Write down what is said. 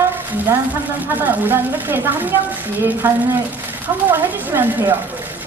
2단, 3단, 4단, 5단 이렇게 해서 한 명씩 단을 성공을 해주시면 돼요.